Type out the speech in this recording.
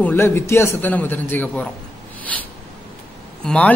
உள்ள வித்தியாசத்தை நம்ம தெரிஞ்சுக்க போகிறோம்.